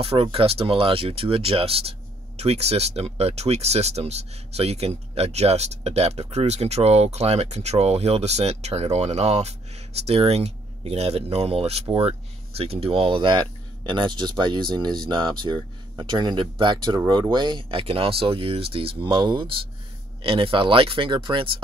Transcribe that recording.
Off-Road Custom allows you to adjust, tweak systems. So you can adjust adaptive cruise control, climate control, hill descent, turn it on and off, steering. You can have it normal or sport. So you can do all of that. And that's just by using these knobs here. I turn it back to the roadway. I can also use these modes. And if I like fingerprints,